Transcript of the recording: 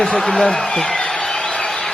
Teşekkürler.